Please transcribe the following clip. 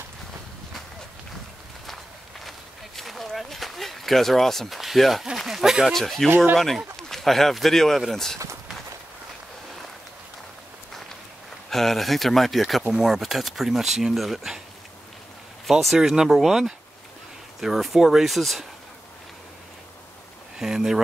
You guys are awesome. Yeah, I gotcha. You were running. I have video evidence. And I think there might be a couple more, but that's pretty much the end of it. Fall Series number 1. There are 4 races, and they run.